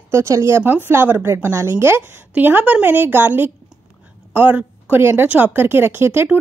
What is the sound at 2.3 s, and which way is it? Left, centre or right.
Speech, right.